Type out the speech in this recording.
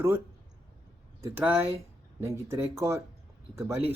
Road. Kita try dan kita record, kita balik.